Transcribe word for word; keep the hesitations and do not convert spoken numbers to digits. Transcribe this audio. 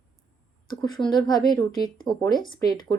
তো খুব সুন্দরভাবে রুটির ওপরে স্প্রেড করে।